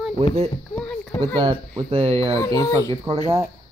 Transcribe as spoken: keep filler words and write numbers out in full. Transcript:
With it. Come on, come on. With that, with the uh, GameStop gift card I got.